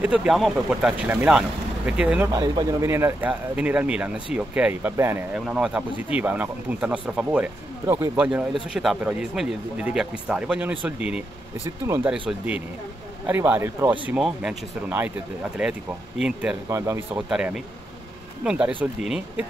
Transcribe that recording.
E dobbiamo poi portarceli a Milano, perché è normale che vogliono venire al Milan, sì, ok, va bene, è una nota positiva, è un punto a nostro favore, però qui vogliono le società, però come li devi acquistare? Vogliono i soldini, e se tu non dai i soldini, arrivare il prossimo, Manchester United, Atletico, Inter, come abbiamo visto con Taremi, non dare soldini e